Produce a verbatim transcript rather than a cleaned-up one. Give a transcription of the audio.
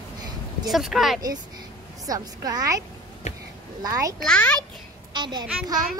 Just Subscribe. Is subscribe, like, Like, and then and comment.